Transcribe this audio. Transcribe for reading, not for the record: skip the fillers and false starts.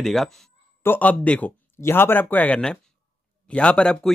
देगा। तो अब देखो यहाँ पर आपको क्या करना है, यहाँ पर आपको।